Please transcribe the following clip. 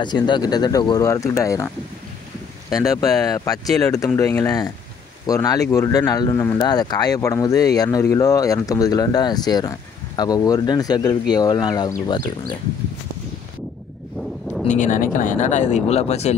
பாசி வந்தால் கிட்டத்தட்ட ஒரு வாரத்துக்கிட்ட ஆயிரும். ஏன்டா இப்போ பச்சையில் எடுத்தோம்னு வைங்களேன், ஒரு நாளைக்கு ஒரு டன் அள்ளணும்னா அதை காய போடும்போது 200 கிலோ 250 கிலோண்டா சேரும். அப்போ ஒரு டன் சேர்க்குறதுக்கு எவ்வளோ நாள் ஆகும்னு பார்த்துக்கோங்க. நீங்கள் நினைக்கலாம், என்னடா இது இவ்வளோ பச்சை.